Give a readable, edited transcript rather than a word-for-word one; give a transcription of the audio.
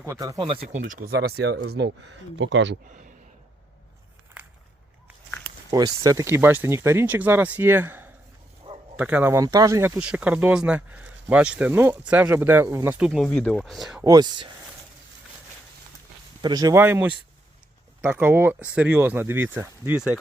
Телефон на секундочку, зараз я знов покажу. Ось це такий, бачите, нектаринчик зараз є. Таке навантаження тут шикардозне. Бачите, ну це вже буде в наступному відео. Ось. Приживаємось такого серйозно, дивіться. Дивіться, як.